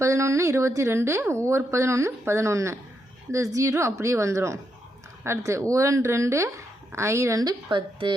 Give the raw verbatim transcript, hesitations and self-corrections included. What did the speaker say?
பதினொன்று இருபத்தி ரெண்டு, ஓர் பதினொன்று பதினொன்று. இந்த ஜீரோ அப்படியே வந்துடும். அடுத்து ஓ ரெண்டு ரெண்டு, ஐ ரெண்டு பத்து.